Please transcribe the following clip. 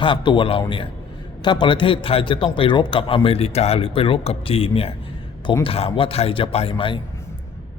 ภาพตัวเราเนี่ย ถ้าประเทศไทยจะต้องไปรบกับอเมริกาหรือไปรบกับจีนเนี่ย ผมถามว่าไทยจะไปไหม?